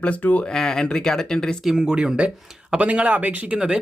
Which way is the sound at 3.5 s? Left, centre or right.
Centre.